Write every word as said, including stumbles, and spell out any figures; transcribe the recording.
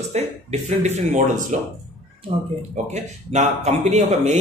వస్తాయి different different మోడల్స్లో. Okay. Okay, నా company ఒక మెయిన్.